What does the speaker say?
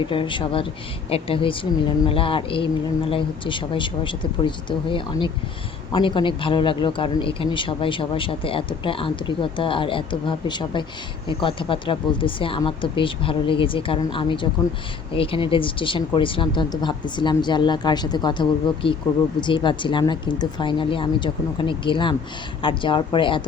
সবার একটা হয়েছিল মিলন মেলা। আর এই মিলন মেলায় হচ্ছে সবাই সবার সাথে পরিচিত হয়ে অনেক অনেক অনেক ভালো লাগলো, কারণ এখানে সবাই সবার সাথে এতটা আন্তরিকতা আর এতভাবে সবাই কথাবার্তা বলতেছে, আমার তো বেশ ভালো লেগেছে। কারণ আমি যখন এখানে রেজিস্ট্রেশন করেছিলাম তখন তো ভাবতেছিলাম যে আল্লাহ কার সাথে কথা বলবো, কী করবো বুঝেই পাচ্ছিলাম না। কিন্তু ফাইনালি আমি যখন ওখানে গেলাম আর যাওয়ার পরে এত